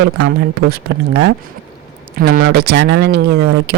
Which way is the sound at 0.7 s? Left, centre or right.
Right.